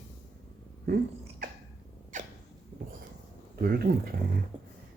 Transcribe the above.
Hı? Oh, doyurdun mu karnını?